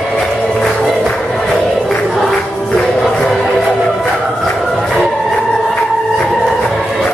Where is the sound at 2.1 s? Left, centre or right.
Centre.